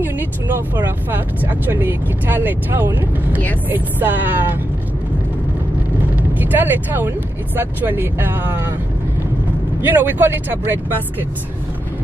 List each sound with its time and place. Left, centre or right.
0.7 s speech: right
6.1 s speech: right
9.8 s speech: right